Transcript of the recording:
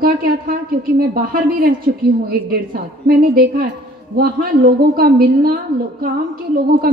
क्या था, क्योंकि मैं बाहर भी रह चुकी हूँ 1-1.5 साल, मैंने देखा है वहाँ लोगों का मिलना, काम के लोगों का।